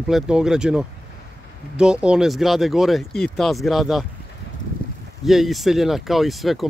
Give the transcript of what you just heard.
Kompletno ograđeno do one zgrade gore i ta zgrada je iseljena kao i sve.